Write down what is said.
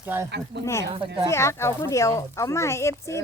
แน่ สิอักเอาผู้เดียว เอามาให้เอฟซี